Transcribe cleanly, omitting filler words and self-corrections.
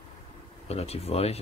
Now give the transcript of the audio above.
Relativ weich.